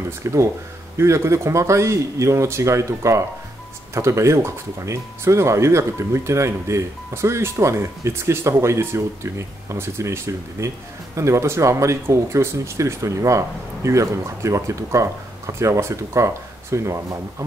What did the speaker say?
ですけど、釉薬で細かい色の違いとか、例えば絵を描くとかね、そういうのが釉薬って向いてないので、そういう人はね、絵付けした方がいいですよっていうね、説明してるんでね。なんで私はあんまりこう教室に来てる人には釉薬の掛け分けとか掛け合わせとかそういうのはあん